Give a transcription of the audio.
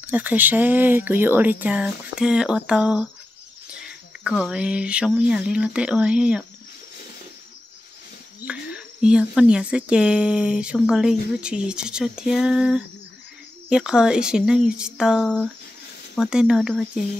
Khi sẽ cứ yêu oli cha cứ thế ô tô gọi giống nhà đi là tê ô hết vậy. Giờ con nhà sẽ chè xong cái lấy chỉ cho thế ít khó ít xin năng chỉ tao ô tên nó đâu chè.